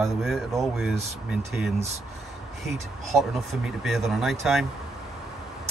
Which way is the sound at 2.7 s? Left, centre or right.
Centre.